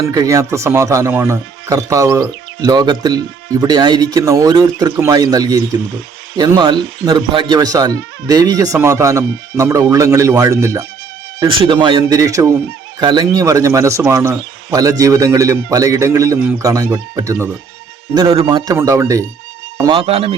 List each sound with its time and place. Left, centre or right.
0.0 s speech: centre